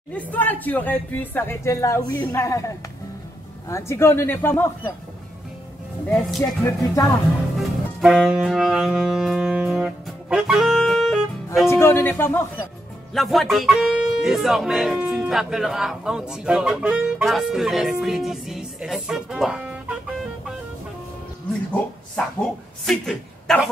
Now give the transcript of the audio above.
Une histoire qui aurait pu s'arrêter là, oui, mais Antigone n'est pas morte. Des siècles plus tard, Antigone n'est pas morte. La voix dit: Désormais, tu t'appelleras Antigone, parce que l'esprit d'Isis est sur toi. Milbo, Sabo, Cité.